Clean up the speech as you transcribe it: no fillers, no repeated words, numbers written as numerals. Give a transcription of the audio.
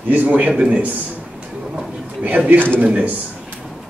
يلزمو يحب الناس، يحب يخدم الناس.